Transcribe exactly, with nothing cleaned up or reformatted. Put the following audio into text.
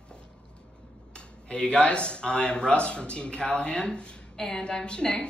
Hey you guys, I am Russ from Team Callahan. And I'm Shanae.